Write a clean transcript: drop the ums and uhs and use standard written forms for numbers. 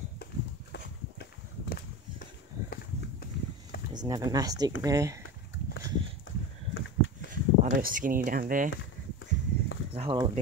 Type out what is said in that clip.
There's another mastic there. Oh, those skinny down there. There's a whole lot of